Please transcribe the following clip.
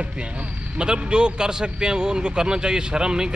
सकते हैं, मतलब जो कर सकते हैं वो उनको करना चाहिए, शर्म नहीं।